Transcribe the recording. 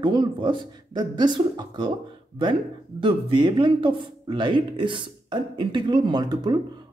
Told was that this will occur when the wavelength of light is an integral multiple